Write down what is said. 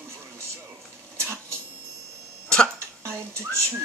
Time to choose.